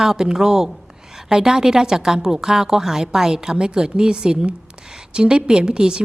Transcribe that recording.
ข้าวเป็นโรค รายได้ที่ได้จากการปลูกข้าวก็หายไปทำให้เกิดหนี้สิน จึงได้เปลี่ยนวิถีชี